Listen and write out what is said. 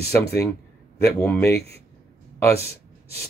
Something that will make us